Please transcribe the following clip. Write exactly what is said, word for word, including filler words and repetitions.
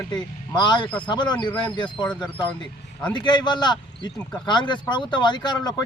మా యొక్క సభలో నిర్ణయం చేసుకోవడం జరుగుతూ ఉంది. అందుకే ఇవాళ కాంగ్రెస్ ప్రభుత్వం అధికారంలోకి.